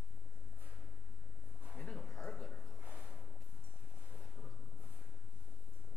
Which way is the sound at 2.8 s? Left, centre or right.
Right.